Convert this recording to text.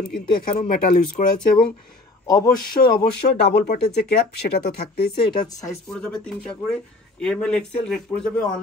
কিন্তু এখানেও metal use করা আছে এবং অবশ্যই অবশ্যই ডাবল পার্টের যে ক্যাপ সেটা তো থাকতেইছে। এটা সাইজ পড়ে যাবে তিনটা করে, M L XL, rate পড়ে যাবে।